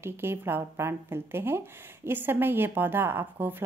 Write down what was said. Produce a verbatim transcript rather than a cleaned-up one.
के flower plant मिलते हैं। इस समय ये पौधा आपको।